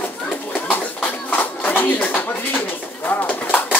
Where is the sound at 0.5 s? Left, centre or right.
Left.